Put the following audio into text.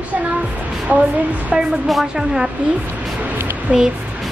Siya ng olives para magmukha siyang happy. Wait.